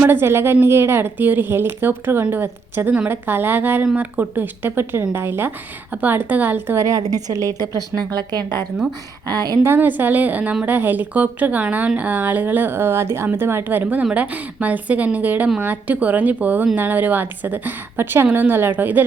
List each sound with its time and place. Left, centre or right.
0.0 s a woman's voice: right
5.9 s a woman's voice: right
6.7 s a woman's voice: right
9.3 s a woman's voice: right
9.6 s a woman's voice: right